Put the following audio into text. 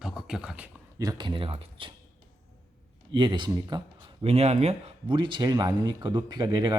더 급격하게 이렇게 내려가겠죠. 이해되십니까? 왜냐하면 물이 제일 많으니까 높이가 내려갈.